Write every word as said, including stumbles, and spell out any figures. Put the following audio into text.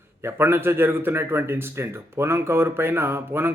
ఎప్పటి నుంచో జరుగుతున్నటువంటి ఇన్సిడెంట్. పూనం కౌర్ పైన పూనం.